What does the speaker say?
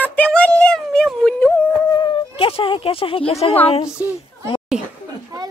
कैसा है, कैसा है, कैसा है?